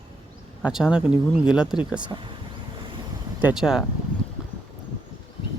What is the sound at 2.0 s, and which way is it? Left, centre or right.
Speech, centre.